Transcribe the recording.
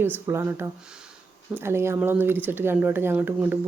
യൂസ്ഫുള്ളാണ് കേട്ടോ. അല്ലെങ്കിൽ നമ്മളൊന്ന് വിരിച്ചിട്ട് രണ്ടു വട്ടം അങ്ങോട്ടും ഇങ്ങോട്ടും.